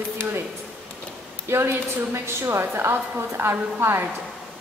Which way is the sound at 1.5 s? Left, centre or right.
Right.